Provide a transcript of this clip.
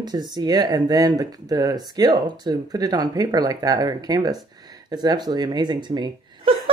To see it, and then the skill to put it on paper like that or in canvas. It's absolutely amazing to me.